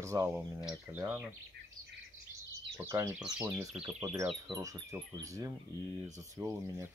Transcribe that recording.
Замерзала у меня эта лиана. Пока не прошло несколько подряд хороших теплых зим, и зацвел у меня.